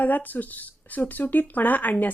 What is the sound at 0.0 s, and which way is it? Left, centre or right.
Speech, left.